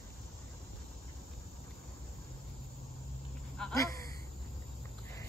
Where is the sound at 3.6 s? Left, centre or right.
Centre.